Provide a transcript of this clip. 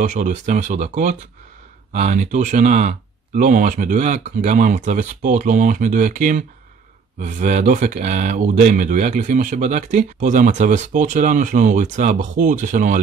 3 שעות ו-12 דקות. הניטור שינה לא ממש מדויק, גם המצבי ספורט לא ממש מדויקים, והדופק הוא די מדויק לפי מה שבדקתי. פה זה המצבי ספורט שלנו, יש לנו ריצה בחוץ, יש לנו.